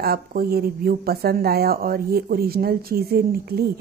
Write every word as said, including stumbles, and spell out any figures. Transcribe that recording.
आपको ये रिव्यू पसंद आया और ये ओरिजिनल चीज़ें निकली।